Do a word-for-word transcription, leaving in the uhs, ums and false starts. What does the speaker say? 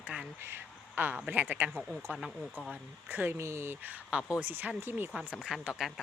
การ เอ่อบริหารจัดการขององค์กรบางองค์กร เคยมี position ที่มีความสำคัญต่อการตัด